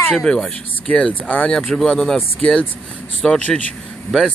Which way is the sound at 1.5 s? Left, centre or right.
Centre.